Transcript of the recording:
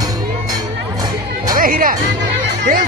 अरे हीरा।